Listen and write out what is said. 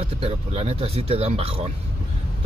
Pero pues la neta sí te dan bajón.